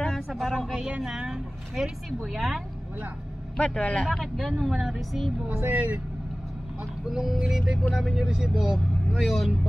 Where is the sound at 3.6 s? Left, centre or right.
Centre.